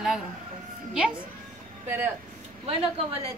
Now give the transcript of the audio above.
Milagro. Yes. Pero, bueno, como les